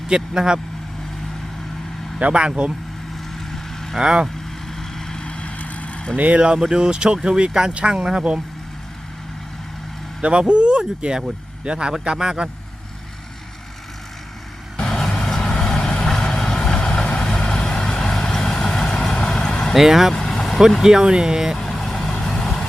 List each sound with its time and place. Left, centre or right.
0.1 s speech: centre
2.1 s speech: right
3.5 s vehicle: centre
4.0 s speech: right
4.7 s vehicle: centre
5.2 s vehicle: left
6.1 s speech: right
6.6 s speech: centre
10.2 s speech: right
14.8 s vehicle: left
19.7 s speech: centre
20.1 s vehicle: centre
20.8 s speech: centre
21.6 s vehicle: centre